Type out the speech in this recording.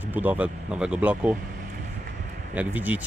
Budowę nowego bloku. Jak widzicie,